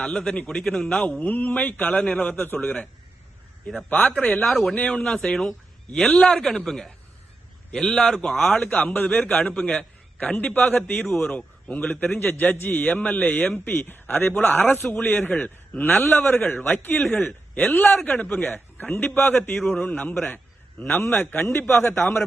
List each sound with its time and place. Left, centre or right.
0.0 s a man's voice: centre
1.2 s a man's voice: left
4.4 s speech: centre
4.7 s a man's voice: left
8.3 s a man's voice: centre
9.6 s a sound: centre
10.4 s a man's voice: centre
13.5 s a man's voice: left; by 20.3 s centre
20.3 s a sound: left
21.2 s speech: left